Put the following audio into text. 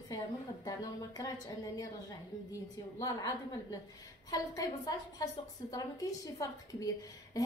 فيها من غدا. أنا ما كرهتش انني نرجع لمدينتي والله العظيم البنات، بحال الفقيه بن صالح بحال سوق السبت، راه ما كاينش شي فرق كبير.